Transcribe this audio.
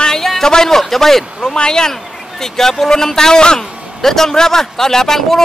Cobain, Bu, cobain. Lumayan, 36 tahun. Hah? Dari tahun berapa? Tahun 80.